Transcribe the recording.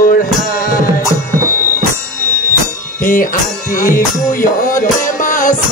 Hi ati guyo.